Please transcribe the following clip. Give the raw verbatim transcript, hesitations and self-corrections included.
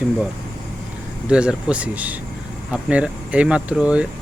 December দুই হাজার পঁচিশ। আপনার এইমাত্র।